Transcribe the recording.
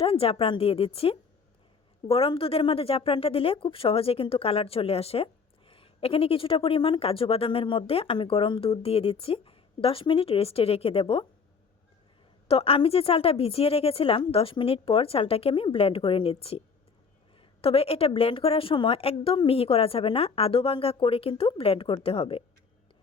জাফরান দিয়ে দিচ্ছি। গরম দুধের মধ্যে জাফরানটা দিলে খুব সহজে কিন্তু কালার চলে আসে। এখানে কিছুটা পরিমাণ কাজু বাদামের মধ্যে আমি গরম দুধ দিয়ে দিচ্ছি। 10 মিনিট রেস্টে রেখে দেব। তো আমি যে চালটা ভিজিয়ে রেখেছিলাম, 10 মিনিট পর চালটাকে আমি ব্লেন্ড করে নিচ্ছি। তবে এটা ব্লেন্ড করার সময় একদম মিহি করা যাবে না, আদো ভাঙ্গা করে কিন্তু ব্লেন্ড করতে হবে।